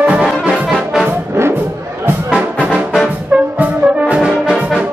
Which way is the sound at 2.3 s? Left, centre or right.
Centre.